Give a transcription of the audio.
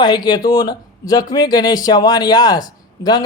वाहिकेतून जखमी गणेश चव्हाण यास गंगा.